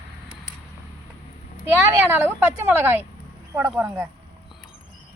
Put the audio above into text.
தேவையான அளவு பச்சை மிளகாய் போட போகிறோங்க.